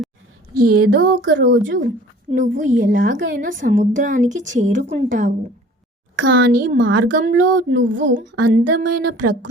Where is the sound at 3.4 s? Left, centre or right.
Right.